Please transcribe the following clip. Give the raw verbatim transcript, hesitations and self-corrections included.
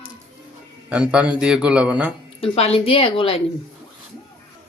এখন পানি দিয়ে গোলাবো না? পানি দিয়ে গোলাই নিব।